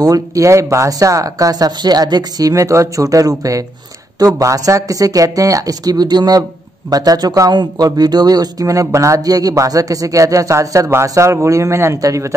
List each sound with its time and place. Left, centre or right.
0.0 s speech: right